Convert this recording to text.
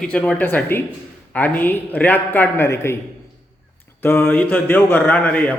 Kitchen वाट्यासाठी आणि rack काढणार आहे काही. तर इथं देवघर राहणार आहे. या.